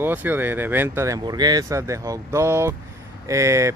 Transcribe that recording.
Negocio de venta de hamburguesas, de hot dog.